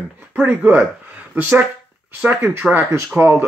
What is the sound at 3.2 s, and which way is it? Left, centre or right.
Speech, right.